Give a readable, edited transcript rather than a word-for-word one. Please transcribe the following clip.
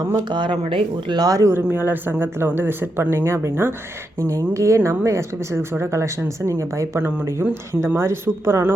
நம்ம காரமடை ஒரு லாரி உரிமையாளர் சங்கத்தில் வந்து விசிட் பண்ணீங்க அப்படின்னா நீங்கள் இங்கேயே நம்ம எஸ்பிபி சில்க்ஸோட கலெக்ஷன்ஸை நீங்கள் பை பண்ண முடியும். இந்த மாதிரி சூப்பரான.